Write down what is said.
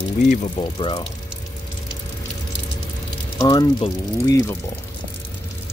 Unbelievable, bro. Unbelievable.